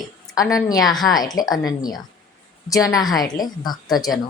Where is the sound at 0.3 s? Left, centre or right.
Centre.